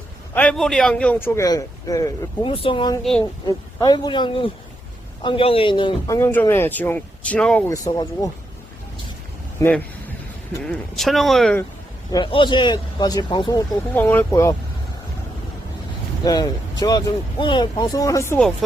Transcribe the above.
아이보리 안경 쪽에, 네, 보물성 안경, 아이보리 안경에 있는 안경점에 지금 지나가고 있어가지고, 네, 촬영을, 네, 어제까지 방송을 또 후방을 했고요. 네, 제가 좀 오늘 방송을 할 수가 없어.